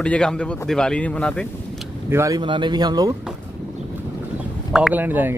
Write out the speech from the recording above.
जगह हम देखो दिवाली नहीं मनाते, दिवाली मनाने भी हम लोग ऑकलैंड जाएंगे।